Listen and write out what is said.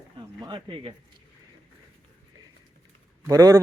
हा, मग ठीक आहे. बरोबर.